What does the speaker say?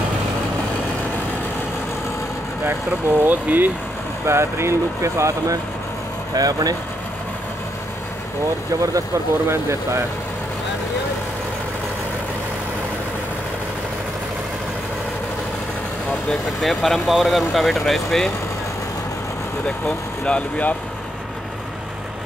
Tractor बहुत ही बेहतरीन look के साथ में है अपने और ज़बरदस्त परफॉर्मेंस देता है। आप देख सकते हैं फर्म पावर का रूटावेटर है इस पर। ये देखो फिलहाल भी आप।